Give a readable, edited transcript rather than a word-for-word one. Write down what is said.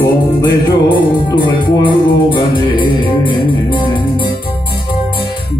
Donde yo tu recuerdo gané.